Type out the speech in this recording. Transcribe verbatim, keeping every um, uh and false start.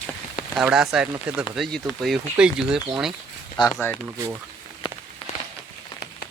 આપણે આ સાઈડનું ખેતર ભરાઈ ગયું હતું, પછી સુકાઈ ગયું છે પાણી આ સાઈડનું તો.